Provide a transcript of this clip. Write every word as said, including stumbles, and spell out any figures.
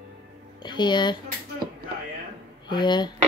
Here, here.